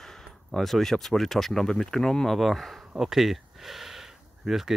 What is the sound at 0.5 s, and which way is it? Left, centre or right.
Speech, centre.